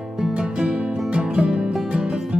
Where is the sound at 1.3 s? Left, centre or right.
Centre.